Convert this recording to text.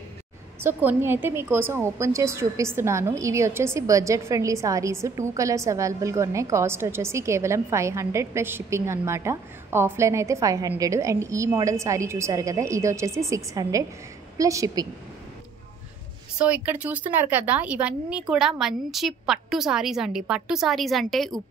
So కొన్ని అయితే మీకోసం ఓపెన్ చేసి చూపిస్తున్నాను. ఇవి వచ్చేసి budget friendly saris, 2 colours అవైలబుల్గా ఉన్నాయి. కాస్ట్ వచ్చేసి కేవలం 500 ప్లస్ షిప్పింగ్ అనమాట. ఆఫ్లైన్ అయితే 500. అండ్ ఈ మోడల్ సారీ చూసారు కదా, ఇది వచ్చేసి 600 plus shipping. So ఇక్కడ చూస్తున్నారు కదా, ఇవన్నీ కూడా మంచి పట్టు సారీస్ అండి. పట్టు సారీస్ అంటే.